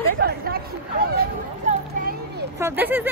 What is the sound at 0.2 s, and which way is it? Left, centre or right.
Chatter, right.